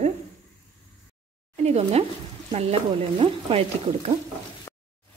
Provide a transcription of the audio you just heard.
ഇനി ഇതൊന്ന് നല്ല പോലെ ഒന്ന് വഴറ്റി കൊടുക്കാം.